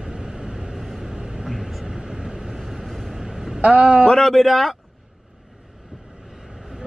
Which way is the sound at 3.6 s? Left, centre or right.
Right.